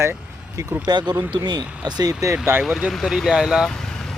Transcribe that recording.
आहे की कृपया करून तुम्ही असे इथे डायव्हर्जन तरी लिहायला.